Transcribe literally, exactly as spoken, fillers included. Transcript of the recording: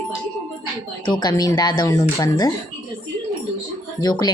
ತೂಕ ಮೀನ್ ದಾದ ಉಂಡು ಪಂದ್. ಜೋಕುಲು.